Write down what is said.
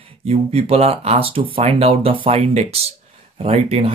You people are asked to find out the phi index, right? In